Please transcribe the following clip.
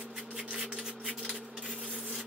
(no speech)